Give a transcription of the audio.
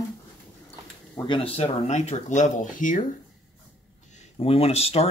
We're going to set our nitric level here, and we want to start